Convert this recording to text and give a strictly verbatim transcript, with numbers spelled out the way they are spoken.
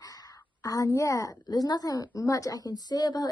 And yeah, there's nothing much I can say about